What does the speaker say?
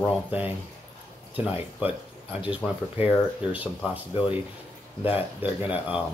Wrong thing tonight, but I just want to prepare. There's some possibility that they're gonna.